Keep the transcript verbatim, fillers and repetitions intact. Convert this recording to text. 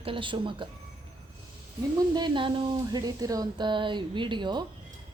ಕಲ ಶಿವಮೊಗ್ಗ. ನಿಮ್ಮ ಮುಂದೆ ನಾನು ಹಿಡಿತಿರೋವಂಥ ವಿಡಿಯೋ.